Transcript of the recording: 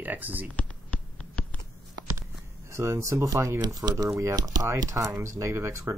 Axz. So then simplifying even further, we have I times negative x squared